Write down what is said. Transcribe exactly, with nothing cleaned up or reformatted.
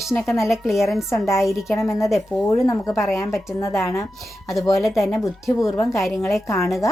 ഒക്കെ നല്ല ക്ലിയറൻസ് ഉണ്ടായിരിക്കണം എന്നത് എപ്പോഴും നമുക്ക് പറയാൻ പറ്റുന്നതാണ്. അതുപോലെ തന്നെ ബുദ്ധിപൂർവം കാര്യങ്ങളെ കാണുക.